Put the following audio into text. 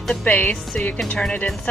The base so you can turn it inside.